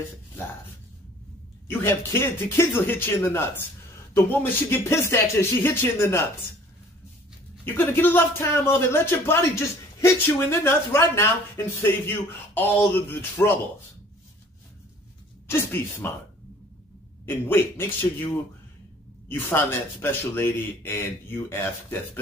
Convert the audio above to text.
Life. You have kids. The kids will hit you in the nuts. The woman should get pissed at you. She hits you in the nuts. You're going to get a lifetime of it. Let your body just hit you in the nuts right now and save you all of the troubles. Just be smart. And wait. Make sure you find that special lady and you ask that special.